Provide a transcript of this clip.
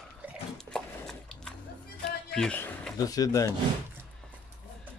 Пишет. До свидания.